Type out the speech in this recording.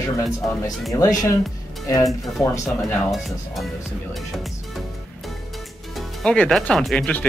Measurements on my simulation and perform some analysis on those simulations. Okay, that sounds interesting.